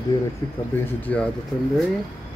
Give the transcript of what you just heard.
Madeira aqui tá bem judiada também.